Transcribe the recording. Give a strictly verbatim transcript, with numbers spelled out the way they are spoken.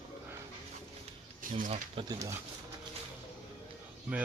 Yung mga kapatid, ah.